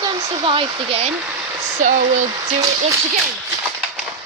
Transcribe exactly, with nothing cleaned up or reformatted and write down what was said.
Survived again, so we'll do it once again.